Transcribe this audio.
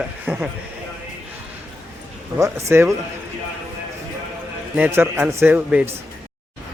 അപ്പോൾ save nature and save birds.